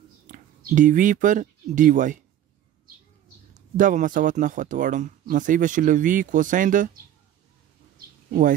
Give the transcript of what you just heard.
Dv پر dy. دا به مساوات نه خواته واړم، مساوي به شي له v cosine د y.